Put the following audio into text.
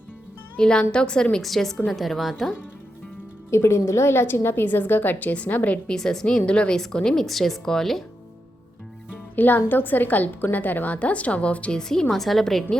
ఇలా అంతా ఒకసారి మిక్స్ చేసుకున్న తర్వాత ఇప్పుడు ఇందులో ఇలా చిన్న పీసెస్గా కట్ చేసిన బ్రెడ్ పీసెస్ని ఇందులో వేసుకొని మిక్స్ చేసుకోవాలి. ఇలా అంతా ఒకసారి కలుపుకున్న తర్వాత స్టవ్ ఆఫ్ చేసి మసాలా బ్రెడ్ని